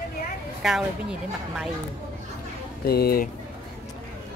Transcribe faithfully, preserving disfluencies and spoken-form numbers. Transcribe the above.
Cao lên mới nhìn thấy mặt mày. Thì.